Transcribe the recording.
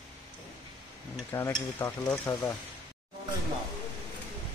مکینک وی تک لو ساڈا۔